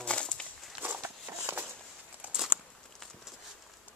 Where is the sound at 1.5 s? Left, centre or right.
Right.